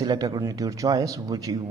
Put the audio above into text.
Select according to your choice which you